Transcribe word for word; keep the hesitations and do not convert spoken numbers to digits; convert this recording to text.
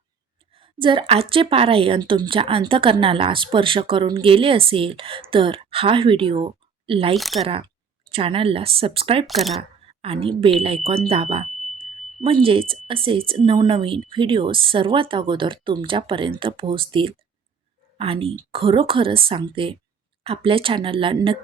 जर आजचे पारायण तुमच्या अंतकरणाला स्पर्श करून गेले असेल तर हा व्हिडिओ लाईक करा, चॅनलला सबस्क्राईब करा आणि बेल आयकॉन दाबा. म्हणजेच असेच नवनवीन व्हिडिओ सर्वात अगोदर तुमच्यापर्यंत पोहोचतील. आणि खरोखरच सांगते, आपल्या चॅनलला नक्की.